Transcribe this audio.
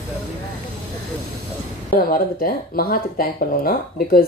நான் மறந்துட்டேன் மகாத்துக்கு thank பண்ணணும்னா, because.